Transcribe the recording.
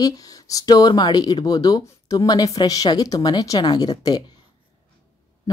Store ಮಾಡಿ ಇಡ್ಬೋದು. ತುಂಬಾ ಫ್ರೆಶ್ ಆಗಿ ತುಂಬಾ ಚೆನ್ನಾಗಿರುತ್ತೆ.